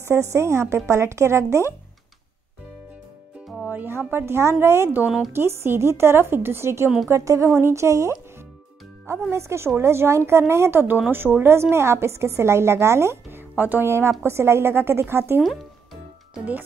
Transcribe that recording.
तरह से यहाँ पे पलट के रख दें और यहाँ पर ध्यान रहे दोनों की सीधी तरफ एक दूसरे की ओर मुँह करते हुए होनी चाहिए। अब हमें इसके शोल्डर्स ज्वाइन करने हैं, तो दोनों शोल्डर्स में आप इसके सिलाई लगा लें। और तो ये मैं आपको सिलाई लगा के दिखाती हूँ। तो देख